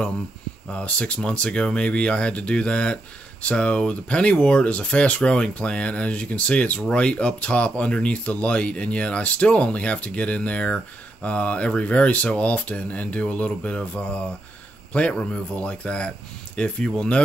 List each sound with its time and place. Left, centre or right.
0.7 s speech: left